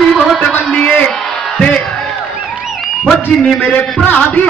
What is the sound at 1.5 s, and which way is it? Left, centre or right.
Crowd, centre.